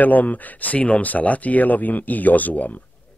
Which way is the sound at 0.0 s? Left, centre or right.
Left.